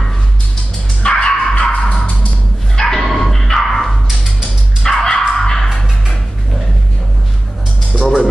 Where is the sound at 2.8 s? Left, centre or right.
Centre.